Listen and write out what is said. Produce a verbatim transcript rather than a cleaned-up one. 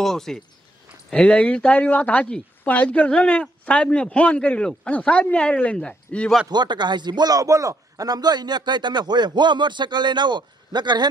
છે. એટલે એ તારી વાત સાચી, પણ આજકાલ છે ને સાહેબને ફોન કરી લઉં અને સાહેબને હારે લઈને જાય. ઈ વાત સો ટકા હાચી. બોલો બોલો, અને આમ જો એને કઈ તમે હોય હો મોટરસાયકલ લઈને આવો, નકર હે.